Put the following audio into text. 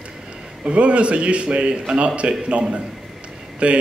Auroras are usually an Arctic phenomenon. They